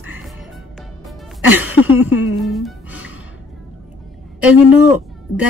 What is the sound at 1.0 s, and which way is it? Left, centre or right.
Music, centre.